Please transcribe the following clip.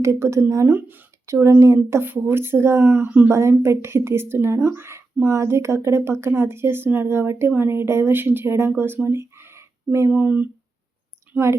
తిప్పుతున్నాను. చూడండి ఎంత ఫోర్స్గా బలం పెట్టి తీస్తున్నానో. మా అద్విక్ అక్కడే పక్కన అది చేస్తున్నాడు కాబట్టి వాడిని డైవర్షన్ చేయడం కోసమని మేము వాడికి.